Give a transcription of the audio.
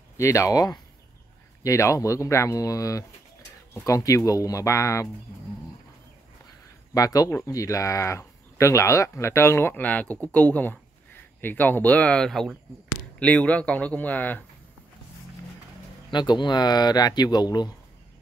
Dây đỏ, dây đỏ bữa cũng ra một con chiêu gù mà ba cốt gì là trơn lở, là trơn luôn, là cục cúc cu không à. Thì con hồi bữa hậu liêu đó, con nó cũng ra chiêu gù luôn.